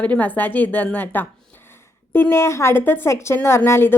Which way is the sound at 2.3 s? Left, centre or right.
Left.